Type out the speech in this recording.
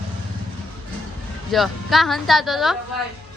જો કા હંતા તો.